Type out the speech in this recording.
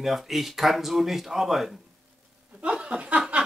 Nervt. Ich kann so nicht arbeiten.